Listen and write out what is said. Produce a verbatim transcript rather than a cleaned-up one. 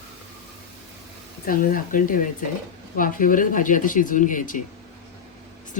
चांगलं झाकण ठेवायचं आहे. वाफेवरच भाजी आता शिजवून घ्यायची.